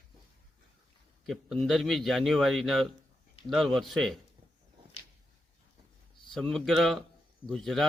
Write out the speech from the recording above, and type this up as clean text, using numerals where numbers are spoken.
કે 15મી જાન્યુઆરીના દર વર્ષે સમગ્ર ગુજરાત.